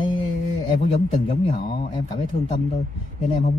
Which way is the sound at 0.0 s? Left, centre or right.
Left.